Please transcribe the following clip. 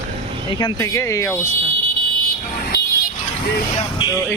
এখান থেকে এই অবস্থা। তো।